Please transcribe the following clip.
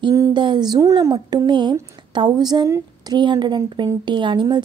இந்த ஜூவில் மட்டுமே 1320 அனிமல்ஸ்.